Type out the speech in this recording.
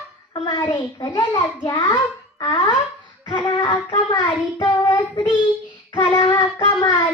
हमारे गले लग जाओ, आओ। खाना हका मारी तो श्री, खाना हका।